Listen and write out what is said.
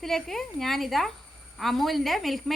ഇതിലേക്ക് ഞാനിതാ അമൂലിന്റെ മിൽക്ക്.